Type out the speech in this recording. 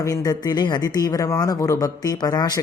விந்தத்திலே அதிதீவிரமான ஒரு பக்தி பராசக்தி.